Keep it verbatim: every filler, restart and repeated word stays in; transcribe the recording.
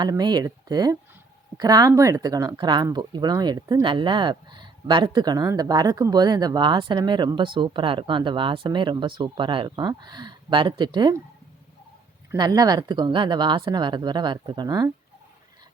நாலுமே எடுத்து கிராம்பும் எடுத்துக்கணும். கிராம்பு இவ்வளவும் எடுத்து நல்லா வறுத்துக்கணும். இந்த வறுக்கும் போது இந்த வாசனமே ரொம்ப சூப்பராக இருக்கும். அந்த வாசமே ரொம்ப சூப்பராக இருக்கும். வறுத்துட்டு நல்லா வறுத்துக்கோங்க. அந்த வாசனை வர்றது வரை வறுத்துக்கணும்.